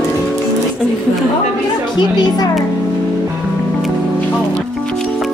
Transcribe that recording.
Oh, look how cute these are. Oh.